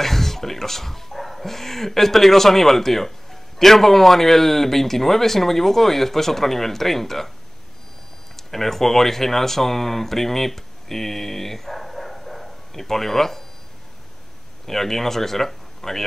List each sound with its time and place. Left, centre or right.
0.0 s a sound: centre
3.5 s speech: centre
8.5 s speech: centre
14.7 s speech: centre